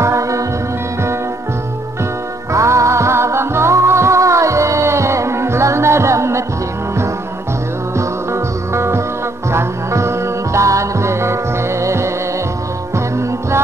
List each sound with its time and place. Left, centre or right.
0.0 s music: right
2.5 s music: right
8.0 s music: right